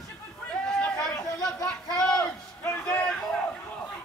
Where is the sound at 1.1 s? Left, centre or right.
Left.